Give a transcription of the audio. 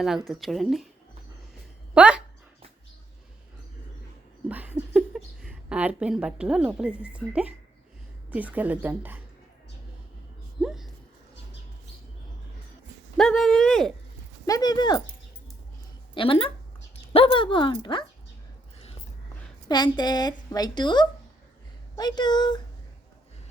లాగుతుంది చూడండి. పో. ఆరిపోయిన బట్టలు లోపల వేసేస్తుంటే తీసుకెళ్ళొద్దంట. బాబా బాబా, ఏమన్నా బాబా బా అంటావా? Panther white white.